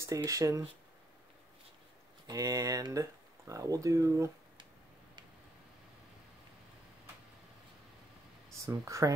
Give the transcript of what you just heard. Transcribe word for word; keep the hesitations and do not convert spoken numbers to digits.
Station, and uh, we'll do some craft.